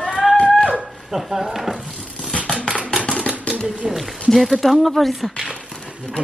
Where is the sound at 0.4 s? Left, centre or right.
Left.